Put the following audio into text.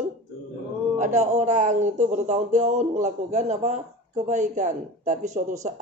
Ada orang itu bertahun-tahun melakukan apa? Kebaikan, tapi suatu saat